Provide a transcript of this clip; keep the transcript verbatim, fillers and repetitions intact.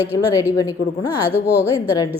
Ready பண்ணி கொடுக்கணும். அது போக இந்த ரெண்டு.